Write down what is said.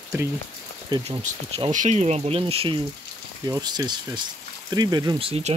3 bedrooms each. I'll show you around, but let me show you the upstairs first. 3 bedrooms each.